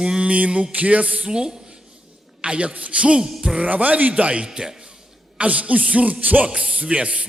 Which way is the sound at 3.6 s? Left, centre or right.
Right.